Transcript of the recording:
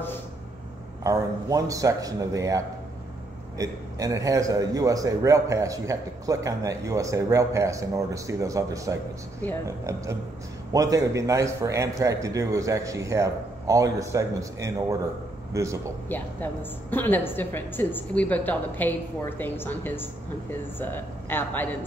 Are in one section of the app, and it has a USA Rail Pass. You have to click on that USA Rail Pass in order to see those other segments. Yeah. One thing that would be nice for Amtrak to do is actually have all your segments in order visible. Yeah, that was different since we booked all the paid for things on his app. I didn't.